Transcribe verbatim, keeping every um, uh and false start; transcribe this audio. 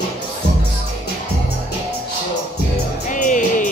Hey.